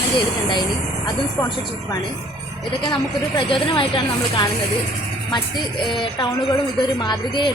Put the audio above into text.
ചെയ്തിട്ടുണ്ടായിന്, അതും സ്പോൺസർഷിപ്പാണ്. ഇതൊക്കെ നമുക്കൊരു പ്രചോദനമായിട്ടാണ് നമ്മൾ കാണുന്നത്. മറ്റ് ടൗണുകളും ഇതൊരു മാതൃകയെ.